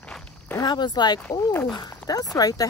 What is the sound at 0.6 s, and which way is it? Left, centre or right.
Speech, left.